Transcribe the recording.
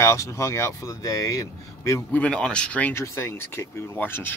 House and hung out for the day, and we've been on a Stranger Things kick. We've been watching.